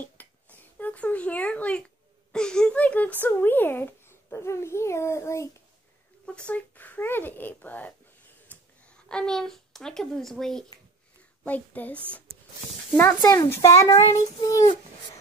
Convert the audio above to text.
Look from here, like, it like looks so weird. But from here, it like looks like pretty, but I mean, I could lose weight like this. Not saying I'm fat or anything.